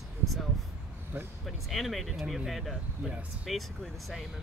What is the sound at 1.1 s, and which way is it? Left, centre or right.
Speech, right.